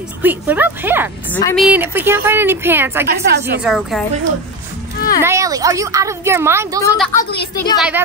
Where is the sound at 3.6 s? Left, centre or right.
Centre.